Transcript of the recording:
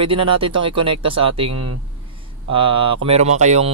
Pwede na natin itong i-connecta sa ating kung meron man kayong